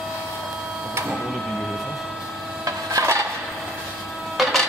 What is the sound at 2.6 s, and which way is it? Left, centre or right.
Filing, right.